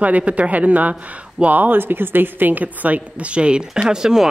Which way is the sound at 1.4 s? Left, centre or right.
Right.